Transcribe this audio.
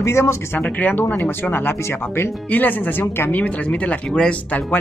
Olvidemos que están recreando una animación a lápiz y a papel, y la sensación que a mí me transmite la figura es tal cual.